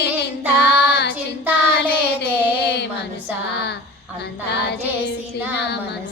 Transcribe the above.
నింద చింతాలేదే మనుసా, అంతా చేసిన మనసు.